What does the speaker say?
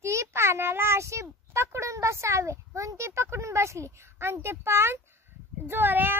ती पानाला अशी पकडून बसावे म्हणून ती पकडून बसली आणि ते पान जोऱ्या.